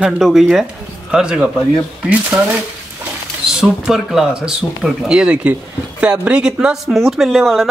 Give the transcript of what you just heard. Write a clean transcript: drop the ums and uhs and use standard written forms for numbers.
Hunt हो गई है हर जगह पर। ये पीस सारे सुपर क्लास है, सुपर क्लास। ये देखिए फैब्रिक इतना स्मूथ मिलने वाला है ना।